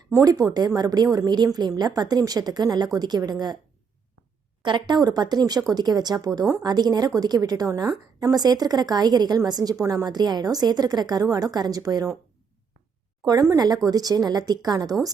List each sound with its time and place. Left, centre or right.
0.3 s a woman's voice: right
4.6 s speech: right
7.9 s a woman's voice: right
8.4 s a woman's voice: right
10.1 s speech: right
13.2 s a woman's voice: right